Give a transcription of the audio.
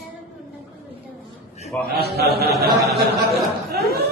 ఉండకుండా ఉంటావా?